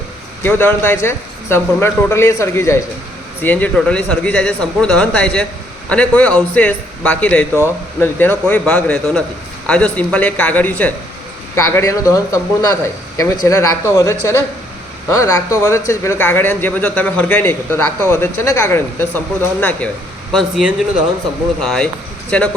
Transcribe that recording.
કેવું દહન થાય છે? સંપૂર્ણ, ટોટલી સળગી જાય છે. સીએનજી ટોટલી સળગી જાય છે, સંપૂર્ણ દહન થાય છે અને કોઈ અવશેષ બાકી રહેતો નથી, તેનો કોઈ ભાગ રહેતો નથી. આ જો સિમ્પલ એક કાગળિયું છે, કાગળિયાનું દહન સંપૂર્ણ ના થાય, કેમ કે છેલ્લે રાખ તો વધે જ છે ને. હા, રાખ તો વધે જ છે. પેલું કાગળિયાને જે બધું તમે હળગાઈ નહીં તો રાખ તો વધે જ છે ને કાગળિયાનું, તો સંપૂર્ણ દહન ના કહેવાય. પણ સીએનજીનું દહન સંપૂર્ણ થાય છે અને.